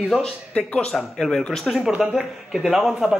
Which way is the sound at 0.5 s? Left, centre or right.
Left.